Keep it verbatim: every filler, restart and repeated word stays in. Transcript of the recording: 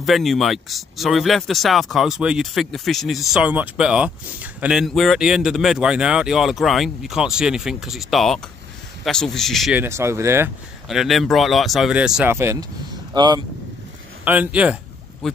Venue makes. So we've left the south coast where you'd think the fishing is so much better, and then we're at the end of the Medway now at the Isle of Grain. You can't see anything because it's dark. That's obviously Sheerness over there, and then them bright lights over there, South End. Um, and yeah, we've